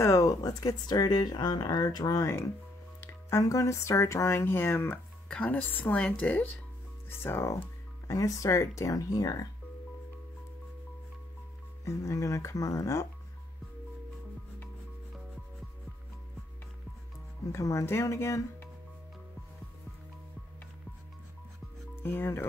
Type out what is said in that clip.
So let's get started on our drawing. I'm going to start drawing him kind of slanted. So I'm going to start down here. And I'm going to come on up and come on down again and